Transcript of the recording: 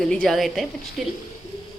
ಗಲೀಜಾಗೈತೆ, but still.